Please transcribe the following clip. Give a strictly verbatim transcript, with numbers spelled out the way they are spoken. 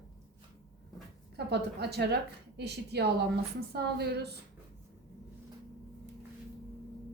Kapatıp açarak eşit yağlanmasını sağlıyoruz.